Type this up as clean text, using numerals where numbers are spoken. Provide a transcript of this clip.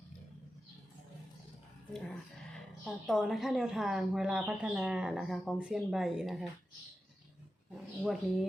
นะคะ ต่อนะคะแนวทางหวยลาวพัฒนานะคะของเซียนใบนะคะ งวดนี้